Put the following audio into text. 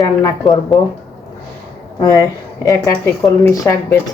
রান্না করব। এক আটি কলমি শাক বেছে।